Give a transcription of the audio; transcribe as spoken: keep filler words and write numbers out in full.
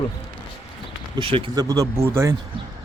Bu şekilde bu da buğdayın.